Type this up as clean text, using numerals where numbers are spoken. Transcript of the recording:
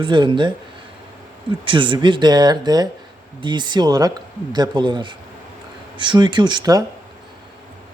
Üzerinde 300'lü bir değerde DC olarak depolanır. Şu iki uçta.